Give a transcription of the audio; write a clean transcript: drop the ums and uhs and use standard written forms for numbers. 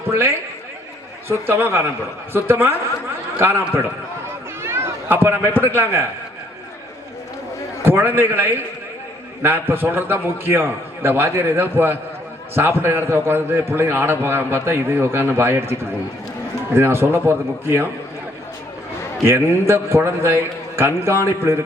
பிள்ளை சுத்தமாக காணாம போயிடும், சுத்தமாக காணாம போயிடும். அப்போ நம்ம எப்படி இருக்கலாங்க? குழந்தைகளை நான் இப்போ சொல்றது தான் முக்கியம். இந்த வாத்தியார் ஏதோ இப்போ சாப்பிட்ட நேரத்தில் உட்காந்து பிள்ளைங்க ஆட போகாம பார்த்தா இது உட்காந்து வாய் அடிச்சிட்டு இருக்கணும். இது நான் சொல்ல போகிறது முக்கியம். எந்த குழந்தை கண்காணிப்பில்.